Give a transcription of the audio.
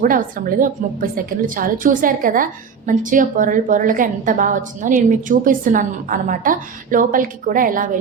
కూడా అవసరం లేదు, ఒక 30 సెకండ్లు చాలు. చూశారు కదా, మంచిగా పొరలు పొరలుగా ఎంత బాగా వచ్చిందో నేను మీకు చూపిస్తున్నాను అనమాట. లోపలికి కూడా ఎలా.